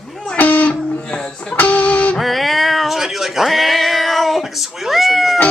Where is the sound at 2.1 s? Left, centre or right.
Centre.